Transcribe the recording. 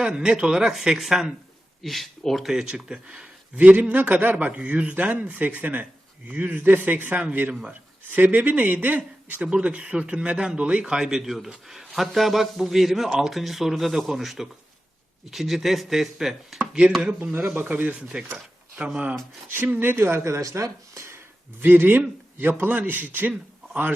Net olarak 80 iş ortaya çıktı. Verim ne kadar? Bak 100'den 80'e. %80 verim var. Sebebi neydi? İşte buradaki sürtünmeden dolayı kaybediyordu. Hatta bak bu verimi 6. soruda da konuştuk. İkinci test, test B. Geri dönüp bunlara bakabilirsin tekrar. Tamam. Şimdi ne diyor arkadaşlar? Verim yapılan iş için